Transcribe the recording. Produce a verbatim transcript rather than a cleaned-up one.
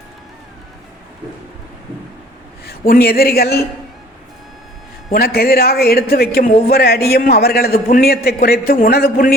உன் எதிரிகள் உனக்கு எதிராக எடுத்து வைக்கும் ஒவ்வொரு அடியும் அவர்களது புண்ணியத்தை குறைத்து உனது புண்ணிய.